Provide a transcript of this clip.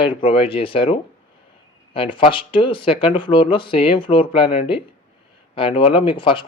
Side provide చేశారు. And first, second ఫ్లోర్లో same floor plan అండి. అండ్ వల్ల మీకు ఫస్ట్.